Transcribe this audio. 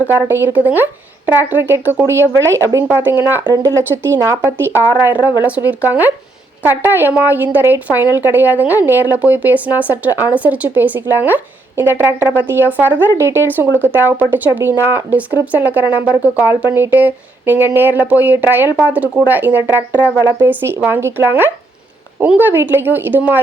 கார்ட்ட இருக்குதுங்க. டிராக்டர் கேட்கக்கூடிய விலை அப்படின்னு பார்த்தீங்கன்னா 2,46,000 ரூபா விலை சொல்லியிருக்காங்க. கட்டாயமாக இந்த ரேட் ஃபைனல் கிடையாதுங்க. நேரில் போய் பேசினா சற்று அனுசரித்து பேசிக்கலாங்க. இந்த டிராக்டரை பற்றிய ஃபர்தர் டீட்டெயில்ஸ் உங்களுக்கு தேவைப்பட்டுச்சு அப்படின்னா டிஸ்கிரிப்ஷனில் இருக்கிற நம்பருக்கு கால் பண்ணிவிட்டு நீங்கள் நேரில் போய் ட்ரையல் பார்த்துட்டு கூட இந்த டிராக்டரை விலை பேசி வாங்கிக்கலாங்க. உங்கள் வீட்லேயும் இது மாதிரி.